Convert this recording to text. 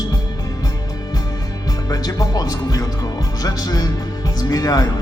Będzie po polsku wyjątkowo. Rzeczy zmieniają.